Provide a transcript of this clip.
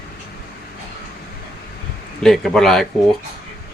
เลขกับหลายคู